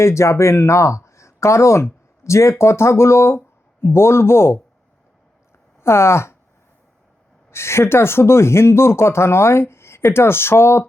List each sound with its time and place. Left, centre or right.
0.0 s speech: left
5.8 s speech: left
7.5 s speech: left